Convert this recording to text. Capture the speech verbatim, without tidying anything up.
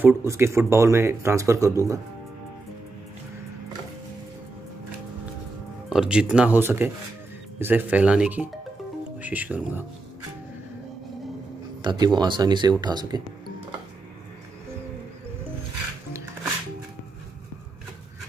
Food उसके food bowl में transfer कर दूंगा और जितना हो सके इसे फैलाने की कोशिश करूंगा ताकि वो आसानी से उठा सके।